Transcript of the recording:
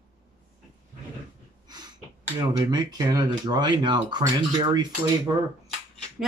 You know, they make Canada Dry now, cranberry flavor.